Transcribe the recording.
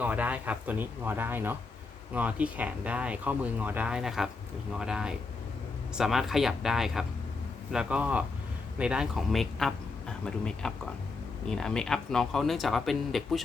งอได้ครับ ตัวนี้งอได้เนาะ งอที่แขนได้ ข้อมืองอได้นะครับนี่งอได้ สามารถขยับได้ครับ แล้วก็ในด้านของ make up มาดู make up ก่อน นี่นะ make up น้องเขาเนื่องจากว่าเป็นเด็กผู้